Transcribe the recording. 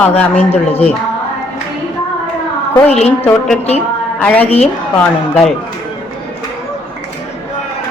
அமைந்துள்ளது. கோயிலின் தோற்றத்தையும் அழகையும் காணுங்கள்.